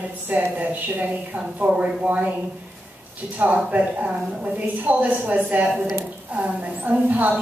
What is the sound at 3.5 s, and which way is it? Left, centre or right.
A woman's voice, right.